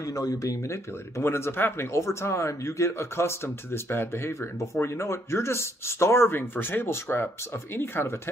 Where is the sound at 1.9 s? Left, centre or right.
Left.